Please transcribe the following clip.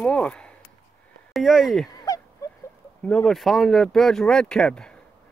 More. Yay! Norbert found a birch redcap.